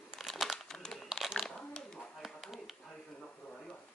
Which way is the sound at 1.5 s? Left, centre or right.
Centre.